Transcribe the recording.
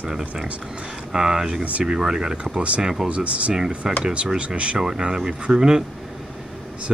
And other things. As you can see, we've already got a couple of samples that seemed effective, so we're just going to show it now that we've proven it.